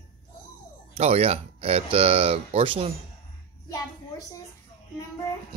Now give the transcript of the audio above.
Oh, yeah. At Orscheln? Yeah, the horses, remember?